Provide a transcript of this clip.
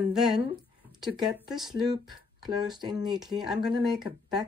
And then to get this loop closed in neatly, I'm going to make a back